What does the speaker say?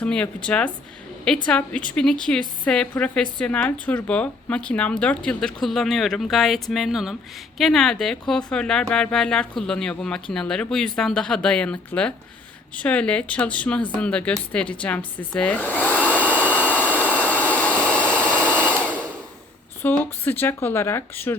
Yapacağız. Etap 3200S profesyonel turbo makinam, 4 yıldır kullanıyorum. Gayet memnunum. Genelde kuaförler, berberler kullanıyor bu makinaları. Bu yüzden daha dayanıklı. Şöyle çalışma hızını da göstereceğim size. Soğuk sıcak olarak şurada.